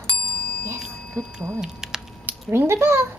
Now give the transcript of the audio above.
Yes, good boy. Ring the bell.